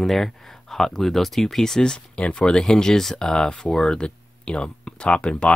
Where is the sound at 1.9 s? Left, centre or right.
Left.